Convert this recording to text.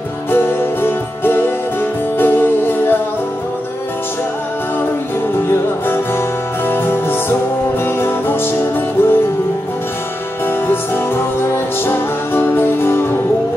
Hey, hey, hey, the Northern Child Reunion is only a motion away. It's the Northern Child Reunion.